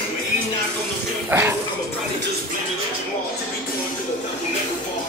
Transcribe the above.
When he knock on the front door, I'ma probably just blame it on Jamal.